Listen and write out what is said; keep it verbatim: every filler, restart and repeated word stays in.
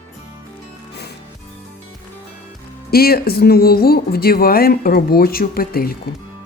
І знову вдіваємо робочу петельку.